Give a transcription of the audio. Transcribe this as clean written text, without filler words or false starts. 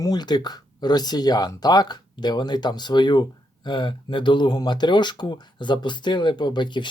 Мультик росіян, так? Де вони там свою недолугу матрьошку запустили по батьківщині.